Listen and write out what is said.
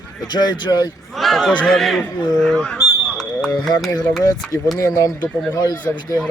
Джей Джей, також гарний гравець, і вони нам допомагають завжди.